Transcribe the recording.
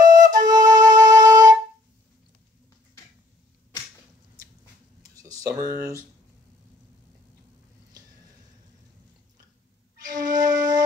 There's the Summers.